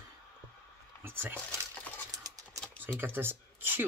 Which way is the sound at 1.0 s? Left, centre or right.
Right.